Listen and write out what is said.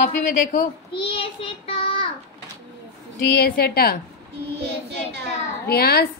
Copy में देखो। TA से टा। TA से टा। रियांश।